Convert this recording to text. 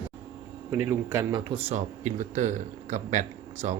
วันนี้ลุงกันมาทดสอบอินเวอร์เตอร์กับแบต2